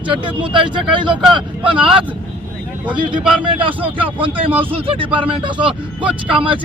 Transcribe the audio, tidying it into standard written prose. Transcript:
चड्डीत मुतायचे काही लोक. पण आज पोलीस डिपार्टमेंट असो किंवा कोणतंही महसूलचं डिपार्टमेंट असो, कुछ कामाची.